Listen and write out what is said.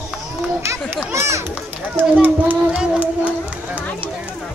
Kundapura.